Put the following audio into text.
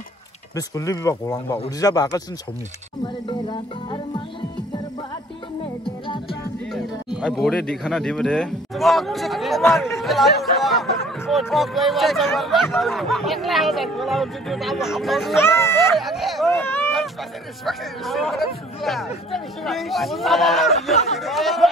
Biskul libiba golangba, udi jaba akal sin saomi. Ai bode dikhana dibo de.